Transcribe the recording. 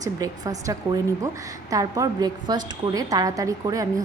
ব্রেকফাস্টটা করে নিব। তারপর ব্রেকফাস্ট করে তাড়াতাড়ি করে আমি।